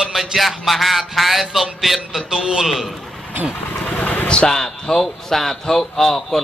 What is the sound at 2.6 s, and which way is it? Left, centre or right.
Speech, centre.